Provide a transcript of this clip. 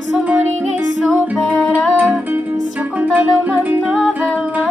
Nosso amor ninguém supera. E se eu contar dá uma novela.